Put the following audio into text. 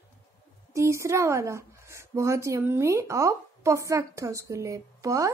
तीसरा वाला बहुत यम्मी और परफेक्ट था उसके लिए, पर।